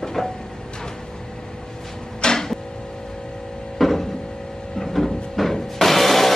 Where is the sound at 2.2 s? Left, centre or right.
Centre.